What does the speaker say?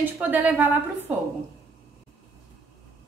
Gente poder levar lá pro fogo.